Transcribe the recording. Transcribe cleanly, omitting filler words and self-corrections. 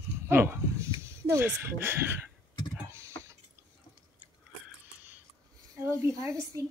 Oh. That was cool. I will be harvesting.